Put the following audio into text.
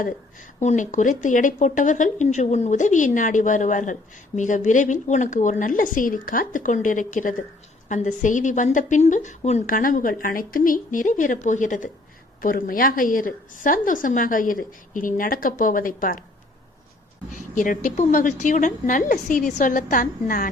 உன்னை குறைத்து எடை போட்டவர்கள் இன்று உன் உதவியை நாடி வருவார்கள். மிக விரைவில் உனக்கு ஒரு நல்ல செய்தி காத்து கொண்டிருக்கிறது. அந்த செய்தி வந்த பின்பு உன் கனவுகள் அனைத்துமே நிறைவேறப் போகிறது. பொறுமையாக இரு, சந்தோஷமாக இரு. இனி நடக்கப் போவதை பார். இரட்டிப்பு மகிழ்ச்சியுடன் நல்ல செய்தி சொல்லத்தான் நான்.